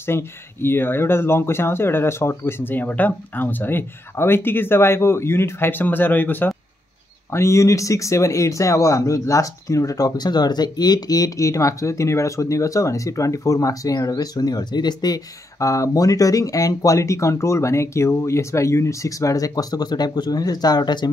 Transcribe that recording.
चाहिँ एउटा long question आउँछ, एउटा सर्ट क्वेसन चाहिँ यहाँबाट आउँछ है। अब यत्तिकै तपाईँको युनिट 5सम्म चाहिँ रहेको छ। अनि युनिट 6, 7, 8 चाहिँ अब हाम्रो लास्ट तिनवटा टपिक छ, जसबाट चाहिँ 8 8 8 मार्क्स तिनीबाट सोध्ने गर्छ। भनेपछि 24 मार्क्स चाहिँ यहाँबाट सोध्ने गर्छ है। त्यस्तै monitoring and quality control भने के हो, यसमा युनिट 6बाट चाहिँ कस्तो कस्तो टाइपको सोध्ने, चारवटा चाहिँ।